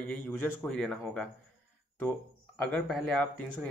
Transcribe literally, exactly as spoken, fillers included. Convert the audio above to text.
ये यूजर्स को ही देना होगा। तो अगर पहले आप तीन सौ।